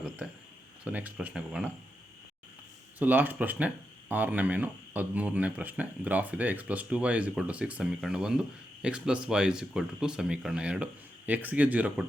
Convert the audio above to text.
ಆಗುತ್ತೆ. So next ಪ್ರಶ್ನೆಗೆ ಹೋಗೋಣ. ಸೊ ಲಾಸ್ಟ್ ಪ್ರಶ್ನೆ, ಆರನೇ ಮೇನು, 13ನೇ ಪ್ರಶ್ನೆ. ಗ್ರಾಫ್ ಇದೆ. X plus 2y is equal to 6 ಸಮೀಕರಣ 1, x plus y is equal to 2 ಸಮೀಕರಣ 2. ಎಕ್ಸ್ಗೆ 0 ಕೊಟ್ಟು.